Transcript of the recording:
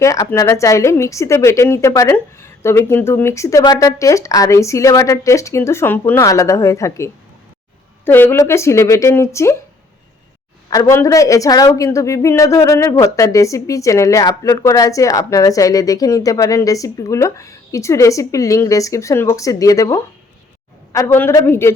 আপনারা চাইলে মিক্সিতে বেটে নিতে পারেন, তবে কিন্তু মিক্সিতে বাটার টেস্ট আর এই শিলে বাটার টেস্ট কিন্তু সম্পূর্ণ আলাদা হয়ে থাকে। তো এগুলোকে শিলে বেটে নিচ্ছি। আর বন্ধুরা, এছাড়াও কিন্তু বিভিন্ন ধরনের ভর্তার রেসিপি চ্যানেলে আপলোড করা আছে, আপনারা চাইলে দেখে নিতে পারেন রেসিপিগুলো। কিছু রেসিপির লিঙ্ক ডেসক্রিপশন বক্সে দিয়ে দেবো। আর বন্ধুরা, ভিডিও